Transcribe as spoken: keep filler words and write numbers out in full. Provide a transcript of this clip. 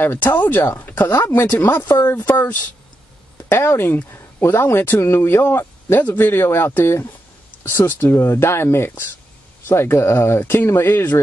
Ever told y'all, because I went to my first first outing was I went to New York. There's a video out there, Sister uh, Dimex. It's like a uh, Kingdom of Israel.